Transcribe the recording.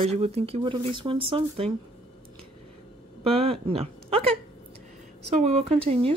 You would think you would at least win something, but no. Okay, so we will continue.